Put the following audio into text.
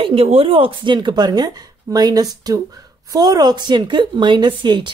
இங்கே ஒரு ஆக்சிஜனுக்கு பாருங்க -2, 4 ஆக்சிஜனுக்கு -8.